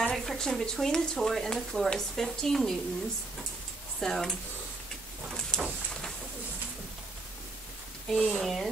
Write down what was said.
Static friction between the toy and the floor is 15 newtons. So, and